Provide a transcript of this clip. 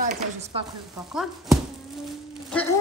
Ajde, da spakujem poklon.